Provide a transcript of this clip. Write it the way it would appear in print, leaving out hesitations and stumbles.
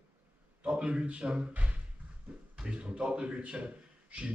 Doppelhütchen, Richtung Doppelhütchen, schiebe.